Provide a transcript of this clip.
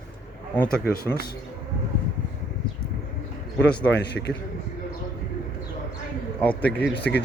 Onu takıyorsunuz. Burası da aynı şekil. Alttaki üstteki.